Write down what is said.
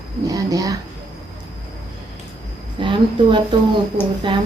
เดี๋ยวเดี๋ยว สามตัวตรงปู่สาม